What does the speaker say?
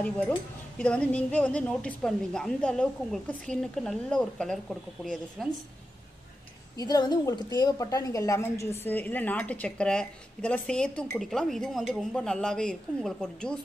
வரும். இதை வந்து நீங்களே வந்து நோட்டீஸ் பண்ணுவீங்க. அந்த அளவுக்கு உங்களுக்கு ஸ்கின்னுக்கு நல்ல ஒரு கலர் கொடுக்கக்கூடியது ஃப்ரெண்ட்ஸ். இதில் வந்து உங்களுக்கு தேவைப்பட்டால் நீங்கள் லெமன் ஜூஸு இல்லை நாட்டு சர்க்கரை இதெல்லாம் சேர்த்தும் குடிக்கலாம். இதுவும் வந்து ரொம்ப நல்லாவே இருக்கும். உங்களுக்கு ஒரு ஜூஸ்.